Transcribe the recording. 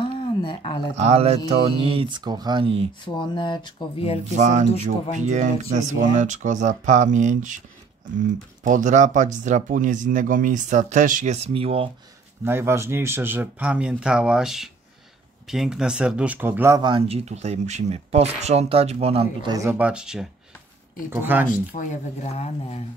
Ale to nic, kochani. Słoneczko, wielkie Wandziu, serduszko, Wandziu, piękne słoneczko za pamięć. Podrapać zdrapunie z innego miejsca też jest miło. Najważniejsze, że pamiętałaś. Piękne serduszko dla Wandzi. Tutaj musimy posprzątać, bo nam tutaj, zobaczcie, I kochani. Twoje wygrane.